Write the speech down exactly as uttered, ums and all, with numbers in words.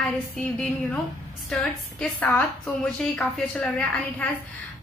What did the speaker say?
I received in you know studs के साथ, तो मुझे ये काफी अच्छा लग रहा है and it has.